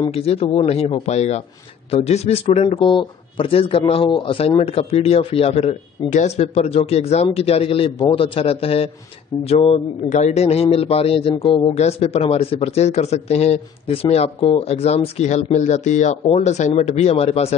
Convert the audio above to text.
कीजिए तो वो नहीं हो पाएगा। तो जिस भी स्टूडेंट को परचेज करना हो असाइनमेंट का PDF या फिर गैस पेपर, जो कि एग्ज़ाम की तैयारी के लिए बहुत अच्छा रहता है, जो गाइडें नहीं मिल पा रही हैं जिनको, वो गैस पेपर हमारे से परचेज कर सकते हैं, जिसमें आपको एग्ज़ाम्स की हेल्प मिल जाती है, या ओल्ड असाइनमेंट भी हमारे पास।